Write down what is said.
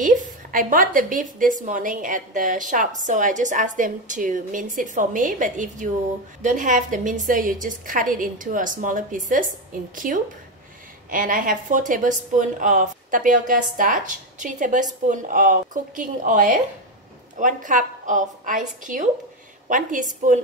Beef. I bought the beef this morning at the shop, so I just asked them to mince it for me. But if you don't have the mincer, you just cut it into a smaller pieces in cube. And I have 4 tablespoons of tapioca starch, 3 tablespoons of cooking oil, 1 cup of ice cube, 1 teaspoon.